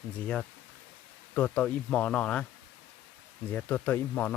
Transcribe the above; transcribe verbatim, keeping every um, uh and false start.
Gì à tua tàu ít mò nó nè, gì à tua tàu ít mò nó.